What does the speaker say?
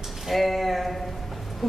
Who